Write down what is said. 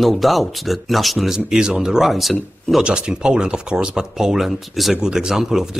No doubt that nationalism is on the rise, and not just in Poland, of course, but Poland is a good example of this.